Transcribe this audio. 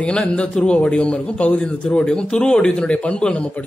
இந்த துருவ வடிவம் இருக்கும், பகுதி இந்த துருவ வடிவம். துருவ வடிவத்தினுடைய பண்புகள் நம்ம படிச்சோம்.